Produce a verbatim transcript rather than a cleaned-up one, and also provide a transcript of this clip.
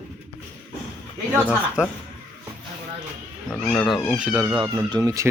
রাস্তা, আর ওনারা অংশীদাররা আপনার জমি ছেড়ে।